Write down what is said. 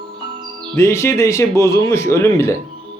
Değişe değişe bozulmuş ölüm bile.